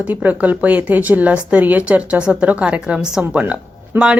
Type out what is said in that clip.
प्रकल्प येथे जिल्हास्तरीय चर्चासत्र कार्यक्रम संपन्न.